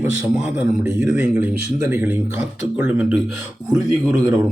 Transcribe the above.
சமாதானம் நம்முடைய இருதயங்களையும் சிந்தனைகளையும் காத்துக்கொள்ளும் என்று உறுதி கூறுகிற ஒரு.